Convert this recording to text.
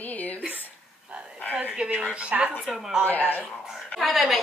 Leaves. It was giving shots all night. Time I met.